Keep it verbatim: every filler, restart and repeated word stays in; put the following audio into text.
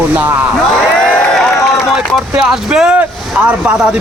না। অকর্ময় করতে আসবে আর বাধা।